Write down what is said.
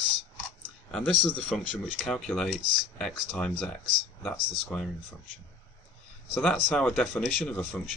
And this is the function which calculates x times x. That's the squaring function. So that's how a definition of a function.